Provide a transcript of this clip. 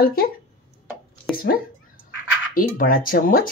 के इसमें एक बड़ा चम्मच।